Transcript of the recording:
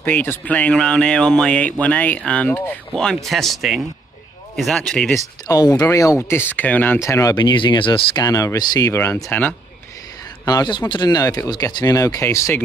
Be just playing around here on my 818, and what I'm testing is actually this old, very old discone antenna I've been using as a scanner receiver antenna, and I just wanted to know if it was getting an okay signal.